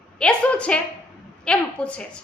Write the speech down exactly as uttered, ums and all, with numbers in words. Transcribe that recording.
એ શું છે એમ પૂછે છે.